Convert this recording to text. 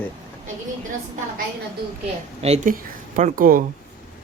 నాకు నిద్ర వస్తుంది, తలకాయ తినద్దు ఊరికే. అయితే పడుకో.